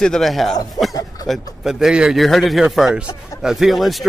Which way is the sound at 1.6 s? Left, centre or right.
Centre.